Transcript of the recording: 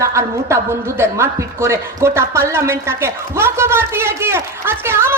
আর মোটা বন্ধুদের মারপিট করে গোটা পার্লামেন্টটাকে ওয়াকওভার দিয়ে গিয়ে আজকে।